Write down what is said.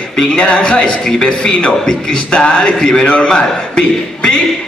Bic Naranja escribe fino, Bic Cristal escribe normal. Bic, Bic.